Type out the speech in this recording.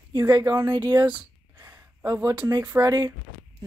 You guys got any ideas of what to make Freddy?